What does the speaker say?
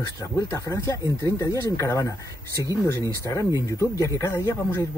Nuestra vuelta a Francia en 30 días en caravana. Seguidnos en Instagram y en YouTube, ya que cada día vamos a ir.